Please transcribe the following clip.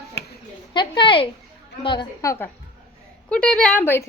हे काय बघा, हो का, कुठे बी आंब आहेत.